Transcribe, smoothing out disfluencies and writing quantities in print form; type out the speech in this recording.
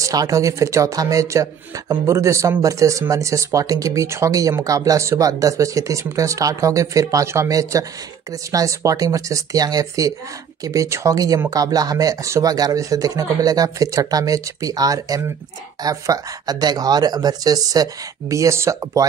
Start होगी। फिर चौथा मैच बुरुदेशम वर्सेस मनीष स्पोर्टिंग के बीच होगी। यह मुकाबला सुबह 10:30 में स्टार्ट होगी। फिर पांचवा match Krishna sporting versus Tiang FC के बीच होगी। यह मुकाबला हमें सुबह 11 बजे से देखने को मिलेगा। फिर छठा match PRMF Deoghar versus BS।